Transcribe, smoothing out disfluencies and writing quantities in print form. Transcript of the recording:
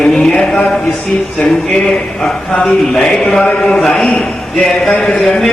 ہے تاں کسے چنگے اکھاں دی لائٹ والے کول جائی، جے ایداں ہی کسے انے۔